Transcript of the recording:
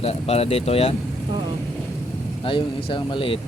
Para dito yan? Oo. Ay, yung isang maliit.